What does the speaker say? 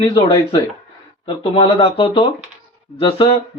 जोडायचं आहे. तर तुम्हाला दाखवतो जसं.